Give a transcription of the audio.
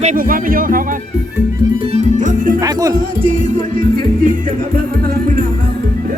ไปผูกก่อนไปโยเขาก่อน ไปคุณ จริงตัวจริงเสียงจริงจากอำเภอพัฒนาพี่น้องครับ